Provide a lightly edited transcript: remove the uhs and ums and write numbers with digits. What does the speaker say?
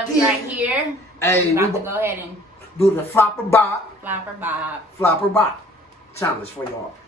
Right here. Hey, we about to go ahead and do the flopper bop. Flopper bop. Flopper bop challenge for y'all.